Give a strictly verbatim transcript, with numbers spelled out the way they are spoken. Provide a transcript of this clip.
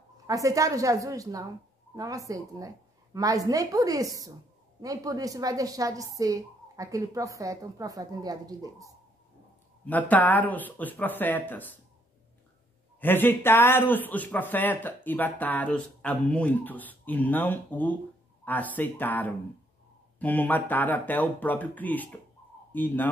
Aceitaram Jesus? Não, não aceitam, né? Mas nem por isso, nem por isso vai deixar de ser aquele profeta, um profeta enviado de Deus. Mataram os, os profetas, rejeitaram os profetas e mataram a muitos e não o aceitaram, como mataram até o próprio Cristo e não.